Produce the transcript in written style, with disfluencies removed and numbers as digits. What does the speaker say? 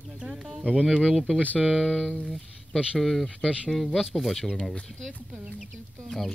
А вони вилупилися вперше вас побачили, мабуть. То я купила, ні, то я купила. А,